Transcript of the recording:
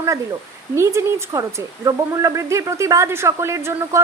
দিল নিজ নিজ খরচে। দ্রব্যমূল্য বৃদ্ধির প্রতিবাদ সকলের জন্য।